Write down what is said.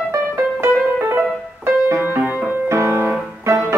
(no speech)